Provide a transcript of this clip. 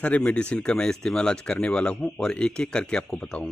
सारे मेडिसिन का मैं इस्तेमाल आज करने वाला हूँ और एक एक करके आपको बताऊंगा।